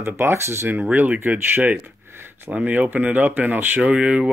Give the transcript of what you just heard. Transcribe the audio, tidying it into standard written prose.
The box is in really good shape. So let me open it up and I'll show you